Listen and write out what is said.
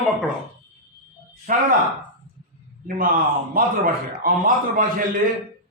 ಮಕ್ಕಳು ಕನ್ನಡ ನಿಮ್ಮ ಮಾತೃಭಾಷೆ, ಆ ಮಾತೃಭಾಷೆಯಲ್ಲಿ.